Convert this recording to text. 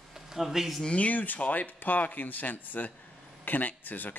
of these new type parking sensor connectors.